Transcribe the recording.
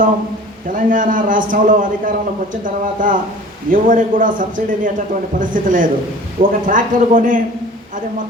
తెలంగాణ రాష్ట్రంలో అధికారంలోకి వచ్చిన తర్వాత ఎవరికి కూడా సబ్సిడీ ఇచ్చేటటువంటి పరిస్థితి లేదు. ఒక ట్రాక్టర్ కొని అది మొత్తం.